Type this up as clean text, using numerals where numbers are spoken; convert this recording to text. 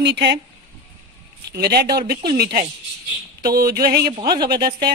मीठा है, रेड और बिल्कुल मीठा है। तो जो है ये बहुत ज़बरदस्त है।